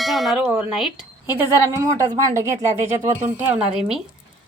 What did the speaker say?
ठेवणार ओव्हरनाईट. इथे जरा मी मोठंच भांडं घेतलं, त्याच्यात वतून ठेवणार आहे मी.